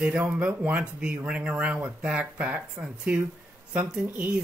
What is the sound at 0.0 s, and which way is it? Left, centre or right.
Speech, centre.